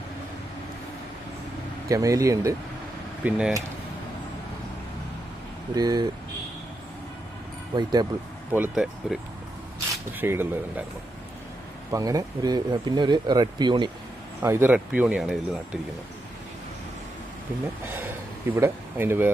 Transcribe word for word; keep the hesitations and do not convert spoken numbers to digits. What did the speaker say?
കമേലിയുണ്ട്. പിന്നെ ഒരു white apple പോലത്തെ ഒരു ഷെയ്ഡുള്ളതുണ്ടായിരുന്നു. അപ്പം അങ്ങനെ ഒരു, പിന്നെ ഒരു റെഡ് പിയോണി. ആ, ഇത് റെഡ് പിയോണിയാണ് ഇതിൽ നട്ടിരിക്കുന്നത്. പിന്നെ ഇവിടെ അതിന്റെ വേറെ.